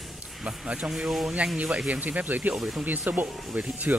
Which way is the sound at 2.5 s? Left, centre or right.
Centre.